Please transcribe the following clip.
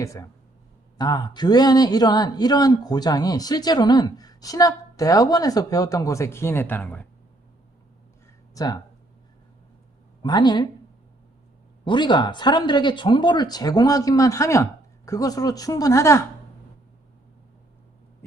했어요. 아, 교회 안에 일어난 이러한 고장이 실제로는 신학대학원에서 배웠던 것에 기인했다는 거예요. 자, 만일 우리가 사람들에게 정보를 제공하기만 하면 그것으로 충분하다.